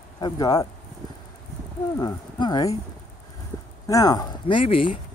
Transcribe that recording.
I've got, all right. Now, maybe.